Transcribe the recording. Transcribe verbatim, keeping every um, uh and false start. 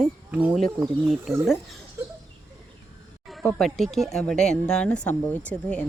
നൂല് കുരുങ്ങിയിട്ടുണ്ട്. അപ്പോൾ പട്ടിക്ക് അവിടെ എന്താണ് സംഭവിച്ചത്?